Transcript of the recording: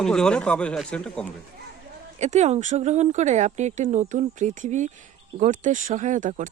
নিজে হলে তবে অ্যাক্সিডেন্টটা কমবে। এতে অংশগ্রহণ করে আপনি একটি নতুন পৃথিবী গড়তে সহায়তা করতে।